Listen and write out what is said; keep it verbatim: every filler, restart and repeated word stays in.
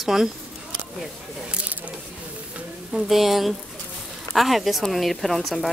One. And then I have this one I need to put on somebody.